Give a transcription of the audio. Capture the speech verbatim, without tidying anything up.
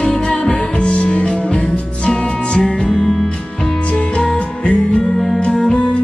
네가 마시는 첫잔.